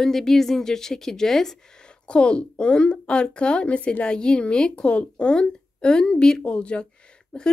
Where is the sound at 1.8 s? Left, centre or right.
Left.